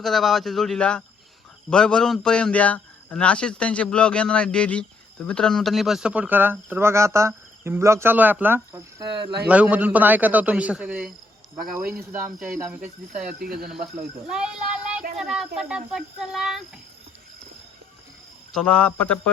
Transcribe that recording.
करा भावाच्या जोडीला भरभरून प्रेम द्या आणि असेच त्यांचे ब्लॉग येणार आहेत डेली. तर मित्रांनो, त्यांनी पण सपोर्ट करा. तर बघा, आता ब्लॉग चालू आहे आपला. फक्त Live मधून पण ऐकत आहोत तुम्ही. सगळे. बघा, वहिनी सुद्धा आमच्या आहेत. आम्ही कशी दिसताय, तिघ जण बसलो इथं. लाईव्हला लाईक करा पटापट, चला. चला पटापट.